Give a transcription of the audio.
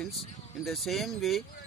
In the same way,